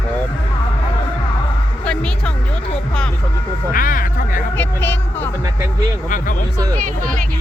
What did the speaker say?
ผม เพิ่นมีช่อง YouTube พร้อม มีช่องยูทูบผม ช่องไหนครับ เพชรเพลงพร้อม ผมเป็นนักแต่งเพลงผมเป็นโปรดิวเซอร์ผมเป็น